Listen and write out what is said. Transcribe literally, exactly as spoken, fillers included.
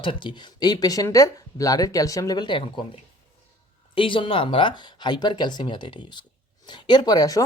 অর্থাৎ কি, এই পেশেন্টের ব্লাডের ক্যালসিয়াম লেভেলটা এখন কমবে। এই জন্য আমরা হাইপার ক্যালসেমিয়াতে এটা ইউজ করি। এরপরে আসো।